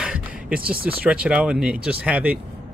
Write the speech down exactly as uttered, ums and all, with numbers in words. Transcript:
It's just to stretch it out and just have it.